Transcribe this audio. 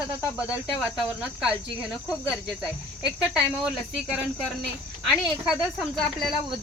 आता बदलत्या वातावरणात काळजी घेणं खूप गरजेचं आहे. एक तर टायमावर लसीकरण करणे आणि एखादं समजा आपल्याला.